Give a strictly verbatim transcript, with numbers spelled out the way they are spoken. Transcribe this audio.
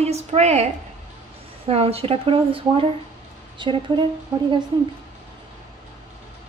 You spray it. So should I put all this water? Should I put it? What do you guys think?